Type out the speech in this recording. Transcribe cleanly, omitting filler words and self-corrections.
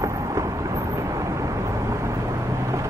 (no speech)